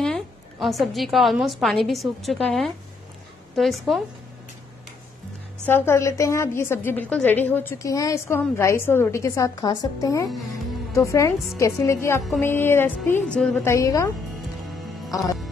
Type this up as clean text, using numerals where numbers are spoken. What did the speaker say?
हैं और सब्जी का ऑलमोस्ट पानी भी सूख चुका है, तो इसको सर्व कर लेते हैं। अब ये सब्जी बिल्कुल रेडी हो चुकी है। इसको हम राइस और रोटी के साथ खा सकते हैं। तो फ्रेंड्स, कैसी लगी आपको मेरी ये रेसिपी ज़रूर बताइएगा। और।